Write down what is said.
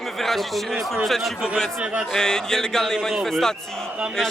Wyrazić swój sprzeciw wobec nielegalnej manifestacji.